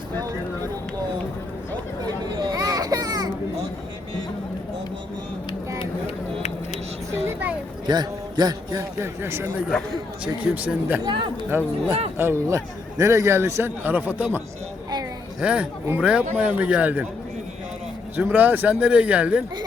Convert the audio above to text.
Şimdi ben yapacağım. Gel, gel, gel, gel, gel sen de gel. Çekeyim seni de. Allah, Allah. Nereye geldin sen? Arafat'a mı? Evet. He, umre yapmaya mı geldin? Zümra sen nereye geldin?